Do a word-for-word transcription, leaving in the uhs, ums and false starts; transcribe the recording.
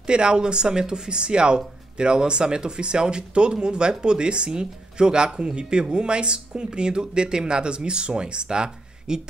Terá o lançamento oficial. Terá o lançamento oficial onde todo mundo vai poder sim jogar com o Ripper Roo, mas cumprindo determinadas missões, tá? Então,